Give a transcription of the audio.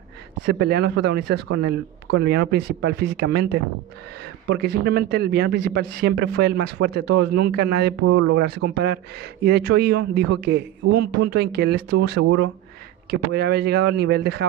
se pelean los protagonistas con el villano principal físicamente. Porque simplemente el villano principal siempre fue el más fuerte de todos, nunca nadie pudo lograrse comparar. Y de hecho Io dijo que hubo un punto en que él estuvo seguro que podría haber llegado al nivel de